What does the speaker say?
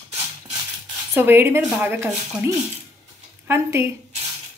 So వేడి మీద బాగా కలుపుకొని అంతే.